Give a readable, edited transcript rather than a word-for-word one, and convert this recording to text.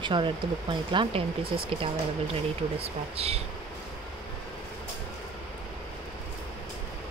Short எடுத்து book பண்ணிக்கலாம். 10 pieces கிட்ட available, ready to dispatch.